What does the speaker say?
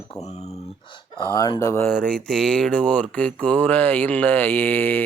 ஆண்டவரை தேடுவோர்க்கு கூற இல்லையே.